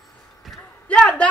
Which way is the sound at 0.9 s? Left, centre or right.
Centre.